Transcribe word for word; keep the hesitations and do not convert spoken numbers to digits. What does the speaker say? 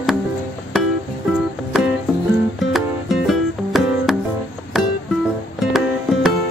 (no speech)